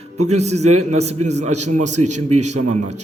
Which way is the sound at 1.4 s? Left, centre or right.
Right.